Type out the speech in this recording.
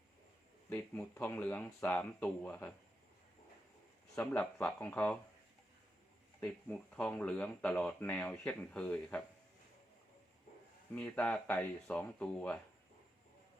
ติดหมุดทองเหลือง3ตัวครับ สำหรับฝักของเขา ติดหมุดทองเหลืองตลอดแนวเช่นเคยครับ มีตาไก่2ตัว